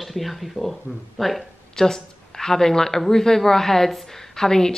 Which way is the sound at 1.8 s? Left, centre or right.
Centre.